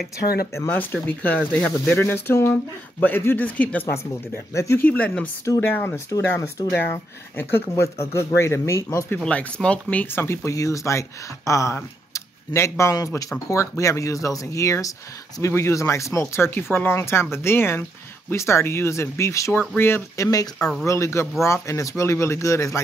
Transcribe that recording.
Turnip and mustard because they have a bitterness to them. But if you just keep, that's my smoothie there. If you keep letting them stew down and stew down and stew down and cook them with a good grade of meat. Most people like smoked meat. Some people use like neck bones, which from pork. We haven't used those in years. So we were using like smoked turkey for a long time. But then we started using beef short ribs. It makes a really good broth and it's really, really good. It's like